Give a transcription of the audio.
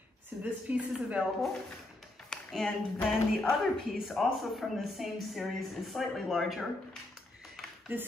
So this piece is available. And then the other piece, also from the same series, is slightly larger. This